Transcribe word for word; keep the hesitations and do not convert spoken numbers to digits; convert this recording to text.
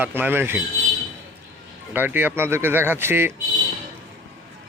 ময়মনসিংহ। গাড়িটি আপনাদেরকে দেখাচ্ছি।